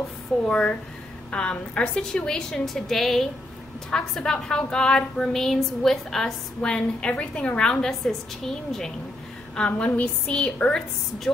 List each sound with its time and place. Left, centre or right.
0.5 s a woman's voice: centre
9.6 s a woman's voice: left